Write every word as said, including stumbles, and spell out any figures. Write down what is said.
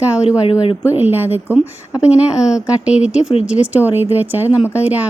ആ ഒരു വഴുവഴുപ്പ് ഇല്ലാതിരിക്കും. അപ്പോൾ ഇങ്ങനെ കട്ട് ചെയ്തിട്ട് ഫ്രിഡ്ജിൽ സ്റ്റോർ ചെയ്ത് വെച്ചാൽ നമുക്കത് രാവിലെ.